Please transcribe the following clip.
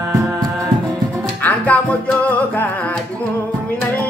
An ka moƴƴo kadi mo mi nani.